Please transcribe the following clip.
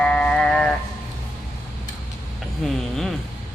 หืม